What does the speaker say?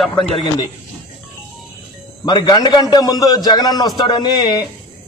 చెప్పడం జరిగింది. మరి గంట కంటే ముందు జగనన్న వస్తాడని.